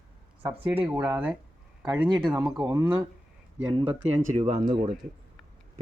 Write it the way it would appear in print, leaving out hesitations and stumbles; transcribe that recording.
Subsidy കൂടാതെ കഴിഞ്ഞിട്ട് നമുക്ക് 1.85 രൂപ അന്ന് കൊടുത്തു.